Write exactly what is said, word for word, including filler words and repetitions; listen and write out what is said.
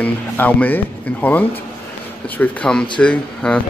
In Almere in Holland, which we've come to. Uh,